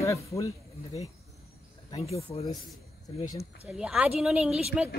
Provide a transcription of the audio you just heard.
Full in the day. Thank you for this celebration. चलिए, आज इन्होंने इंग्लिश में।